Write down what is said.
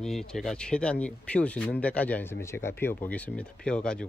제가 최대한 피울 수 있는 데까지 아니으면 제가 피워 보겠습니다. 피워 가지고.